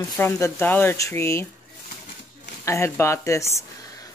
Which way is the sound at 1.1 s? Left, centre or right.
Left.